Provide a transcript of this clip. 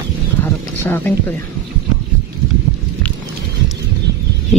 Harap sa akin to eh.